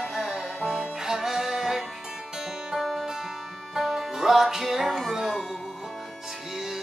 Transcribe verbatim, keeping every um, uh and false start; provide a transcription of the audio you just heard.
Rock and roll's here.